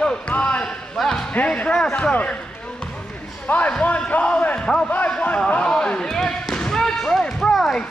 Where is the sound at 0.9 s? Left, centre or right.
Centre.